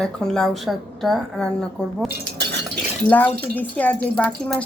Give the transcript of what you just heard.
এখন লাউ শাকটা রান্না করব। লাউটি দিছি, আর যে বাকি মাছ।